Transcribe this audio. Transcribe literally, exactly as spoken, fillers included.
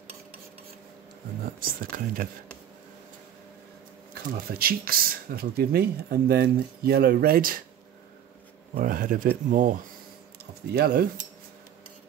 And that's the kind of colour for cheeks that'll give me. And then yellow red, where I had a bit more of the yellow.